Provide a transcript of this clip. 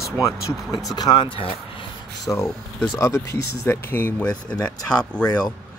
Want 2 points of contact. So there's other pieces that came with, and that top rail.